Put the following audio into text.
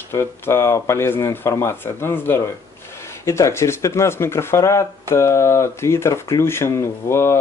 Что это полезная информация. Да на здоровье. Итак, через 15 микрофарад твиттер включен в